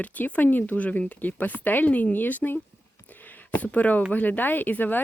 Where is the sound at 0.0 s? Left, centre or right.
Left.